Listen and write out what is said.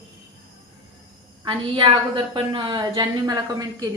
आणि या अगोदर पण ज्यांनी मला कमेंट केली.